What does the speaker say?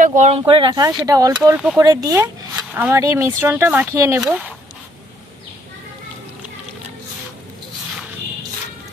গরম করে রাখা, সেটা অল্প অল্প করে দিয়ে আমার এই মিশ্রণটা মাখিয়ে নেব।